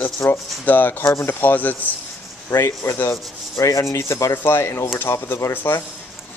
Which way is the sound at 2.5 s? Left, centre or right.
Left.